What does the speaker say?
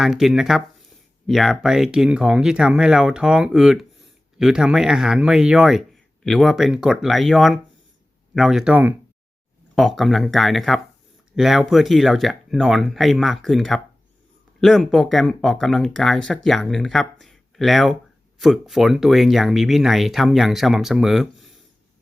การกินนะครับ อย่าไปกินของที่ทำให้เราท้องอืด หรือทำให้อาหารไม่ย่อย หรือว่าเป็นกรดไหลย้อน เราจะต้อง ออกกำลังกายนะครับ แล้วเพื่อที่เราจะนอนให้มากขึ้นครับ เริ่มโปรแกรมออกกำลังกายสักอย่างหนึ่งนะครับ แล้วฝึกฝนตัวเองอย่างมีวินัยทำอย่างสม่ำเสมอ